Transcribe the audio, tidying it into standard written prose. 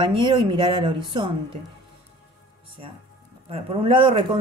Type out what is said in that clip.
Y mirar al horizonte. O sea, por un lado.